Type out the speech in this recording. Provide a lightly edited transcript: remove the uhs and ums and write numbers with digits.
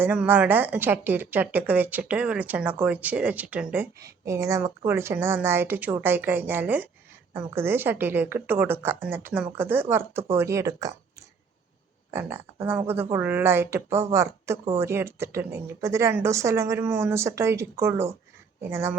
അതിനുമ്മ അവിടെ ചട്ടിയൊക്കെ വെച്ചിട്ട് വെളിച്ചെണ്ണ ഒക്കെ ഒഴിച്ച് വെച്ചിട്ടുണ്ട്. ഇനി നമുക്ക് വെളിച്ചെണ്ണ നന്നായിട്ട് ചൂടായി കഴിഞ്ഞാൽ നമുക്കിത് ചട്ടിയിലേക്ക് ഇട്ട് കൊടുക്കാം. എന്നിട്ട് നമുക്കത് വറുത്ത് കോരി എടുക്കാം. കണ്ട, അപ്പോൾ നമുക്കിത് ഫുള്ളായിട്ട് ഇപ്പോൾ വറുത്ത് കോരി എടുത്തിട്ടുണ്ട്. ഇനിയിപ്പോൾ ഇത് 2 ദിവസം അല്ലെങ്കിൽ ഒരു 3 ദിവസമേ ഇരിക്കുള്ളൂ. പിന്നെ നമ്മൾ.